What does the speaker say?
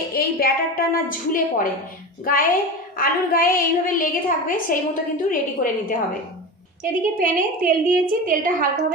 এই ব্যাটারটা না ঝুলে পড়ে, গায়ে আলুর গায়ে এইভাবে লেগে থাকবে, সেই মতো কিন্তু রেডি করে নিতে হবে। এদিকে প্যানে তেল দিয়েছি, তেলটা হালকাভাবে।